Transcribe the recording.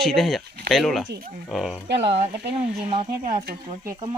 Chỉ đây vậy, bé luôn là. Cho là bé luôn gì màu thế cho tụi tụi chị có.